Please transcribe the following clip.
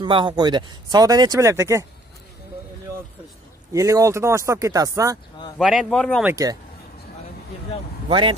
Baho qo'ydi. Savdo necha bo'lyapti, aka? 56 qilishdi. 56 dan oshib olib ketasiz, ha? Variant bormi, yo'qmi, aka? Variant.